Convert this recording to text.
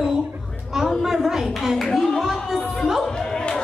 On my right, and we want the smoke.